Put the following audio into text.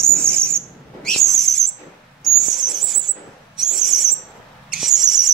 (no speech)